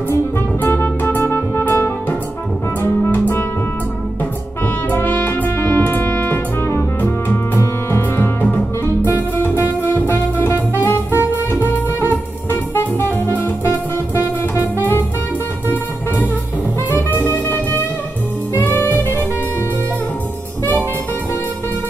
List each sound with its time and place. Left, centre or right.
0.6 s music: left
4.8 s music: left
12.4 s music: left
16.9 s music: left